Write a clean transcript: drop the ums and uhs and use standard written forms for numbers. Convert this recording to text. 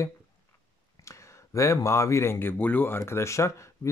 Ve mavi rengi, blue arkadaşlar.